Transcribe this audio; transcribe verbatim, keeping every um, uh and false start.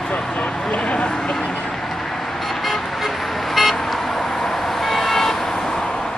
Truck, though. Yeah.